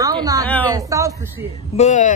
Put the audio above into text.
I don't know how to do that salsa shit. But.